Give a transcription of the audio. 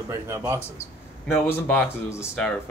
Breaking down boxes. No, it wasn't boxes. It was the styrofoam.